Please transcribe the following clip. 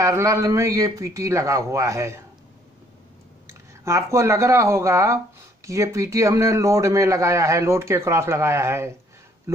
Parallel में ये PT लगा हुआ है। आपको लग रहा होगा कि ये पीटी हमने लोड में लगाया है, लोड के क्रॉस लगाया है।